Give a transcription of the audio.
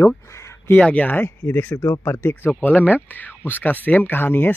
किया गया है। ये देख सकते हो प्रत्येक जो कॉलम है उसका सेम कहानी है।